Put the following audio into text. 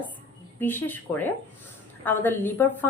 বিশেষ করে আমাদের লিভার।